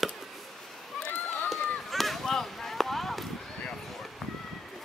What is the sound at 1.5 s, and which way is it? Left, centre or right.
Chop, centre.